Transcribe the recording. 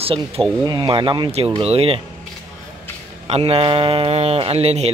Sơn Phụ mà 5,5 triệu nè. Anh liên hệ.